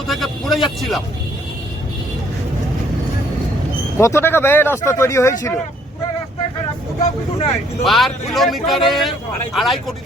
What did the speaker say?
থেকে পড়ে যাচ্ছিলাম। কত টাকা ব্যয়ে রাস্তা তৈরি হয়েছিল? পার কিলোমিটারে 2.5 কোটি।